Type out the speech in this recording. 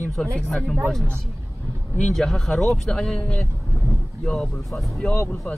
امسال فکر نکنم بال شنه. اینجا خراب شده. آی آی آی. یا ابوالفضل، یا ابوالفضل.